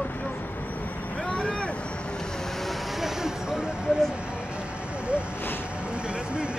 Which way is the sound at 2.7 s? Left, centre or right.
Centre.